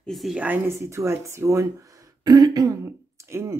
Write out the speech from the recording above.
Wie sich eine Situation in